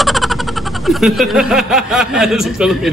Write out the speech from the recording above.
This is Filipino.